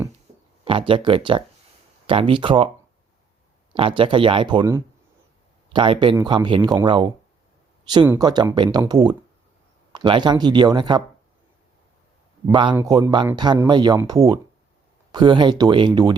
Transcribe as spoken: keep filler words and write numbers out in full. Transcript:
อาจจะเกิดจาก การวิเคราะห์ อาจจะขยายผล กลายเป็นความเห็นของเรา ซึ่งก็จำเป็นต้องพูด หลายครั้งทีเดียวนะครับ บางคนบางท่านไม่ยอมพูด เพื่อให้ตัวเองดู